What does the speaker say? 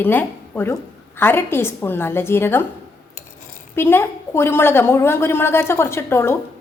പിന്നെ ഒരു 1/2 ടീസ്പൂൺ നല്ല ജീരകം, പിന്നെ കുരുമുളക്, മുഴുവൻ കുരുമുളക് വെച്ചാൽ കുറച്ചിട്ടോളൂ.